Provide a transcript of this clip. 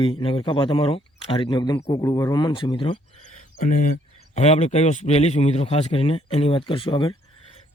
નગર કપા તમારો આ રીતનું એકદમ કોકડું વરવા માંડશે મિત્રો. અને હવે આપણે કયો સ્પ્રે લઈશું મિત્રો, ખાસ કરીને એની વાત કરશું આગળ.